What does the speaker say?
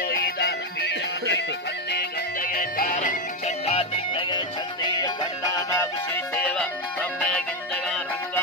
ایدا پیرانی کندے گندگے کار چکا تیگے چندی کندانا گوشی سیوا رمے گندگا رنگا۔